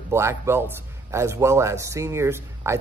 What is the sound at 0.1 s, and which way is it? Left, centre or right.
A man's voice, centre.